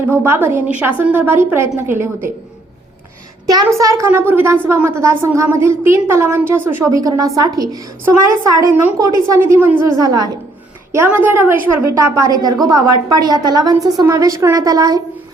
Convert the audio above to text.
भाऊ बाबर यांनी शासन दरबारी प्रयत्न केले होते. त्यानुसार खानापूर विधानसभा मतदारसंघामधील तीन तलावांच्या सुशोभीकरणासाठी सुमारे 9.5 कोटीचा निधी मंजूर झाला आहे. यामध्ये ढवळेश्वर, विटा, पारे, दरगोबा, वाटपाड या तलावांचा समावेश करण्यात आला आहे.